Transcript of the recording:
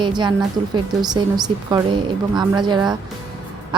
জান্নাতুল ফেরদৌসে নসিব করে এবং আমরা যারা